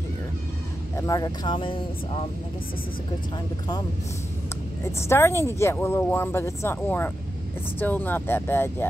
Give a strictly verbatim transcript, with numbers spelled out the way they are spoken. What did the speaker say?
Here at Market Commons. Um, I guess this is a good time to come. It's starting to get a little warm, but it's not warm. It's still not that bad yet.